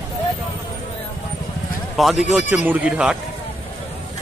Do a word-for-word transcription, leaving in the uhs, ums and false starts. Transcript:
বাঁদিকে হচ্ছে মুরগির হাট।